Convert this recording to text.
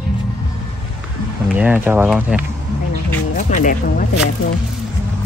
Mình sẽ cho bà con xem. Đây nè, gốc này đẹp quá trời đẹp luôn.